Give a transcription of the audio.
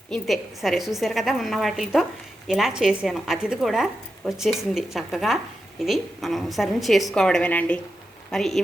ఇంతే. సరే, చూసారు కదా, ఉన్న వాటితో ఇలా చేశాను. అతిథి కూడా వచ్చేసింది చక్కగా. ఇది మనం సర్వింగ్ చేసుకోవడమేనండి. మరి.